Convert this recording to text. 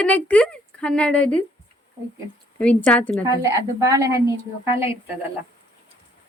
Neck ಕನ್ನಡಡ್ ಇಂಚಾತುನ. ಕಲೆ, ಅದು ಬಾಳೆಹಣ್ಣಿಂದು ಕಲೆ ಇರ್ತದಲ್ಲ.